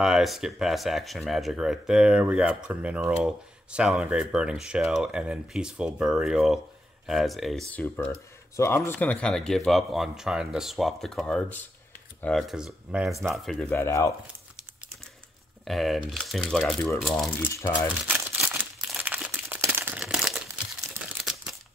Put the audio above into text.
I skip past Action Magic right there. We got Premineral, Salamangreat Burning Shell, and then Peaceful Burial as a super. So I'm just going to kind of give up on trying to swap the cards because man's not figured that out. And seems like I do it wrong each time.